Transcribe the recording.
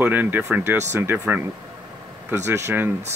Put in different discs in different positions.